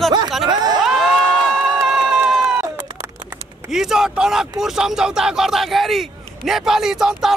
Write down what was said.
हिजो टनकपुर सम्झौता गर्दाखेरि नेपाली जनता।